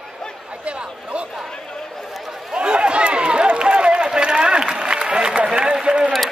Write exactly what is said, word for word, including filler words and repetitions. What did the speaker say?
Ahí te va, provoca. Sí, ya está la pena. El lateral izquierdo.